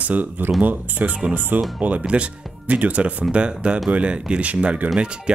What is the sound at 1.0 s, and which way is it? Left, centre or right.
Speech, right.